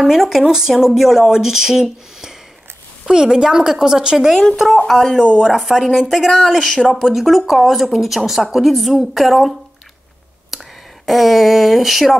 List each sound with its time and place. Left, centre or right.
0.0 s speech: centre
4.8 s speech: centre
5.2 s speech: right
5.5 s speech: centre
7.0 s speech: centre
10.5 s a sound: centre
11.1 s speech: centre